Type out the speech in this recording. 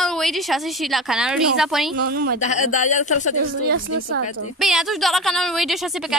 Wage 6 și la canalul lui Iza Pony. Nu, nu mai Da, dar iar s-a lăsat de YouTube, din păcate. Bine, atunci doar la canalul Wage 6 pe care